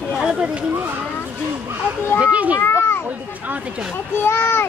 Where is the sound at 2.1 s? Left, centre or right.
Centre.